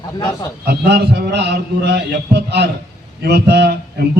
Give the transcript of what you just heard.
16,676 ಇವತ್ತ.